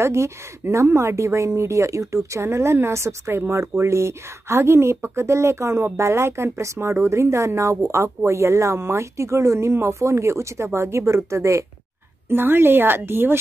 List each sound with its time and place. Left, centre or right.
0.0 s a woman's voice: right
12.3 s speech: right